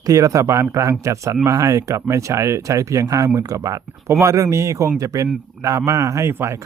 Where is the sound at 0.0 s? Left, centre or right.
Right.